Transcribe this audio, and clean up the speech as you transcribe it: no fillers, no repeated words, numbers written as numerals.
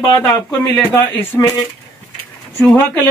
बाद आपको मिलेगा इसमें चूहा कलर।